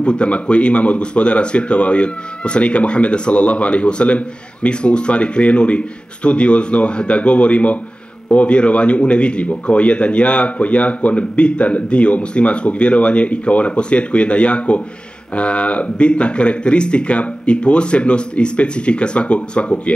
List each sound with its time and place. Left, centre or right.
0.0 s speech: left